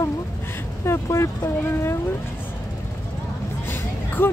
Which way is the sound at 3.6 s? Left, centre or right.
Left.